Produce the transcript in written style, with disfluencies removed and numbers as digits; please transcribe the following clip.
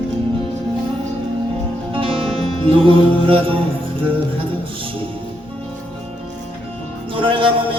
누구라도 그러하듯이 눈을 감으면.